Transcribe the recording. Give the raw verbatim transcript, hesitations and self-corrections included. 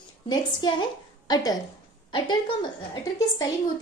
Next क्या है? अटर। अटर का अटर की स्पेलिंग होती